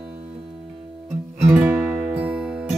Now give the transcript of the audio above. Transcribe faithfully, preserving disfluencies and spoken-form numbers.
(no speech)